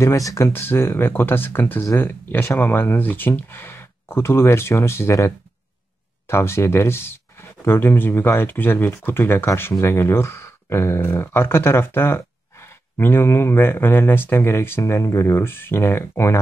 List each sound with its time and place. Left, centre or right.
0.0 s speech: left
0.5 s speech: left
6.2 s speech: left